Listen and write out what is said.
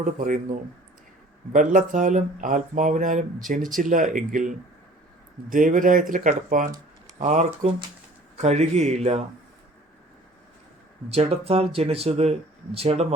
പറയുന്നു, വെള്ളത്താലും ആത്മാവിനാലും ജനിച്ചില്ല എങ്കിൽ ദൈവരാജ്യത്തിൽ കടപ്പാൻ ആർക്കും കഴിയുകയില്ല. ജഡത്താൽ ജനിച്ചത് ജഡം.